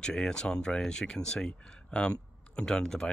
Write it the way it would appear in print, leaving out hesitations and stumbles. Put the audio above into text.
It's Andre, as you can see. I'm down at the